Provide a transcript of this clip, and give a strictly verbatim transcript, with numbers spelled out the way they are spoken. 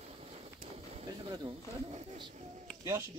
برش برو دوم برو دوم. بیا.